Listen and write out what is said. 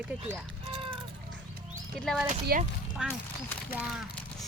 કેટલા? કેટલા વર્ષ થયા? 5.